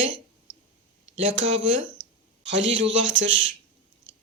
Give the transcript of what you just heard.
Lakabı Halilullah'tır.